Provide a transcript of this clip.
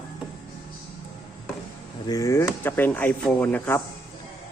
หรือจะเป็น iPhone นะครับ